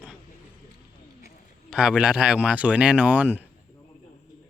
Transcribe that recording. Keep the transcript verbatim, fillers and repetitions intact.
ภาพเวลาถ่ายออกมาสวยแน่นอน